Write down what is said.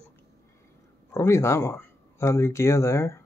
Probably that one. That Lugia there.